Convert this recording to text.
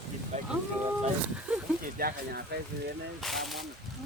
กินไปกินไปผมฉีดยาขยาใส่ซื้อในฟาร์มมัน